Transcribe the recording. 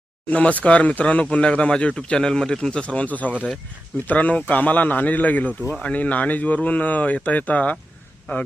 नमस्कार मित्रांनो, पुन्हा एकदा माझ्या यूट्यूब चॅनलमध्ये तुमचं सर्वांचं स्वागत आहे. मित्रांनो, कामाला नाणीजला गेलो होतो आणि नाणीजवरून येता येता.